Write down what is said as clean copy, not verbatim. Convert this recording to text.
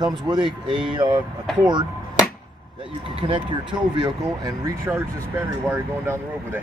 Comes with a cord that you can connect to your tow vehicle and recharge this battery while you're going down the road with a